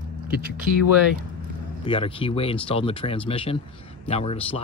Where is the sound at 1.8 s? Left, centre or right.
Centre.